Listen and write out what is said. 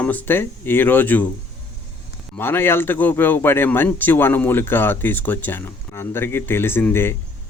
నమస్తే. ఈరోజు మన హెల్త్కు ఉపయోగపడే మంచి వనమూలిక తీసుకొచ్చాను. అందరికీ తెలిసిందే.